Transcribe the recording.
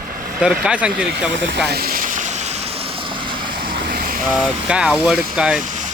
तर काय सांगशील रिक्षाबद्दल? काय काय आवड काय?